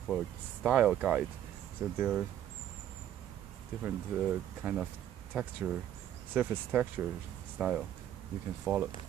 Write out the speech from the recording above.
For style guide. So there are different kind of texture, surface texture style you can follow.